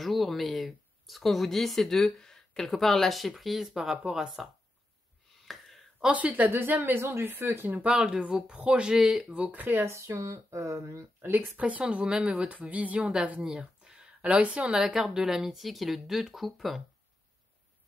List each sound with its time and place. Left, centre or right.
0.0 s speech: centre
5.5 s a sound: centre
6.0 s a woman's voice: right
6.5 s speech: right
7.0 s speech: right
7.9 s speech: centre
8.5 s a woman's voice: right
9.0 s speech: centre
9.5 s a woman's voice: right
9.8 s speech: right
11.1 s speech: right
11.5 s a woman's voice: right
13.8 s a sound: right
14.8 s speech: centre